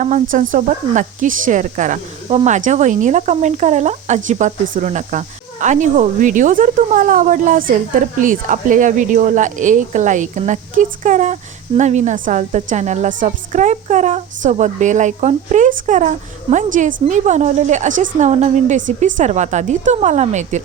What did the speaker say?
माणसांसोबत नक्कीच शेअर करा व माझ्या वहिनीला कमेंट करायला अजिबात विसरू नका. आणि हो, व्हिडिओ जर तुम्हाला आवडला असेल तर प्लीज आपल्या या व्हिडिओला एक लाईक नक्कीच करा. नवीन असाल तर चॅनलला सबस्क्राईब करा, सोबत bell icon press करा, म्हणजेच मी बनवलेले असेच नवनवीन रेसिपी सर्वात आधी तुम्हाला मिळतील.